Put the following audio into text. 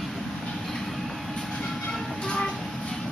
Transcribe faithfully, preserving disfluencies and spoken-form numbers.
(no speech)